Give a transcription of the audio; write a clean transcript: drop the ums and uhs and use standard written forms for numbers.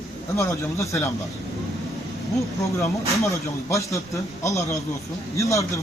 Ömer hocamıza selamlar. Bu programı Ömer hocamız başlattı. Allah razı olsun. Yıllardır.